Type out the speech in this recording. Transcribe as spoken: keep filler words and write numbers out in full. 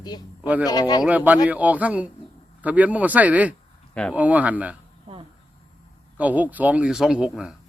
ว่าจะออกออกเลยบัดนี้ออกทั้งทะเบียนมอเตอร์ไซค์เลย ครับ เอามาหันน่ะ ค่ะ เก้าหกสองอีสองหกน่ะ